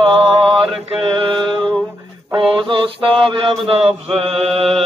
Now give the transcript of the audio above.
Barkę pozostawiam na brzegu.